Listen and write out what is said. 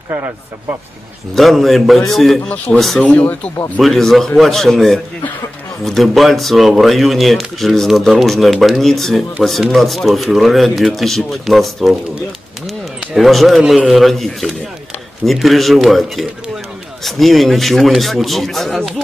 Какая разница, бабский. Данные бойцы ВСУ были захвачены в Дебальцево в районе железнодорожной больницы 18 февраля 2015 года. Уважаемые родители, не переживайте, с ними ничего не случится.